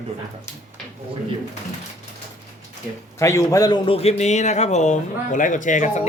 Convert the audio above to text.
ใครอยู่พัทลุงดูคลิปนี้นะครับผม กดไลค์กดแชร์กันสัก